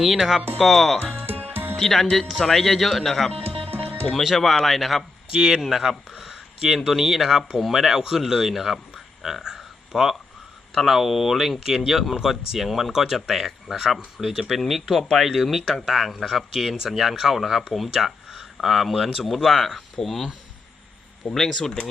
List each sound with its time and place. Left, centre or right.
0.0 s speech: centre
1.8 s speech: centre
4.1 s speech: centre
5.3 s speech: centre
5.9 s a sound: centre
6.2 s speech: centre
21.3 s speech: centre